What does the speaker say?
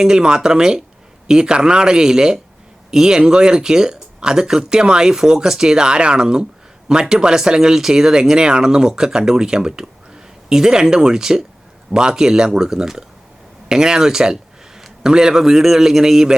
എങ്കിൽ മാത്രമേ ഈ കർണാടകയിലെ ഈ എൻക്വയറിക്ക് അത് കൃത്യമായി ഫോക്കസ് ചെയ്ത് ആരാണെന്നും മറ്റ് പല സ്ഥലങ്ങളിൽ ചെയ്തത് എങ്ങനെയാണെന്നും ഒക്കെ കണ്ടുപിടിക്കാൻ പറ്റൂ. ഇത് രണ്ടും ഒഴിച്ച് ബാക്കിയെല്ലാം കൊടുക്കുന്നുണ്ട്. എങ്ങനെയാണെന്ന് വെച്ചാൽ, നമ്മൾ ചിലപ്പോൾ വീടുകളിൽ ഇങ്ങനെ ഈ